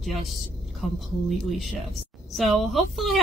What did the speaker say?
Just completely shifts. So hopefully